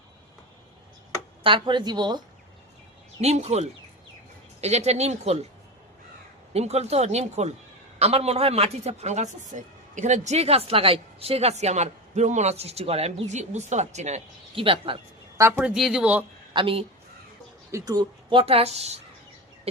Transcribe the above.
তারপরে দিব নিমখোল। এই যে এটা নিমখোল, নিমখোল তো নিমখোল। আমার মনে হয় মাটিতে ফাঙ্গাস আছে, এখানে যে গাছ লাগাই সে গাছই আমার বিড়ম্বনার সৃষ্টি করে। আমি বুঝতে পারছি না কি ব্যাপার। তারপরে দিয়ে দিব আমি একটু পটাশ।